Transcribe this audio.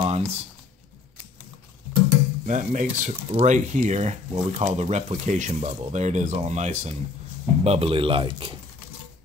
That makes right here what we call the replication bubble. There it is, all nice and bubbly like.